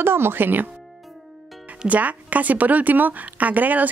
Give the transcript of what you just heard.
Todo homogéneo. Ya, casi por último, agrega los